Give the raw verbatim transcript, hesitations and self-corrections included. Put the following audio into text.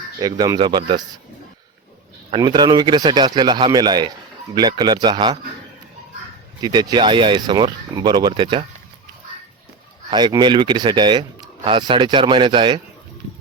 एकदम जबरदस्त. आणि मित्रांनो, विक्रीसाठी असलेला हा मेल आहे, ब्लॅक कलरचा हा. ती त्याची आई आहे समोर बरोबर त्याच्या. हा एक मेल विक्रीसाठी आहे. हा साडेचार महिन्याचा आहे.